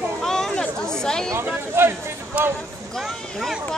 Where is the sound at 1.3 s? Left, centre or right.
Right.